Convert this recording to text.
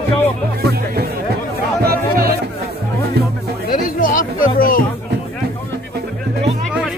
There is no after, bro.